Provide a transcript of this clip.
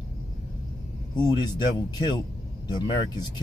Who this devil killed, the Americans killed.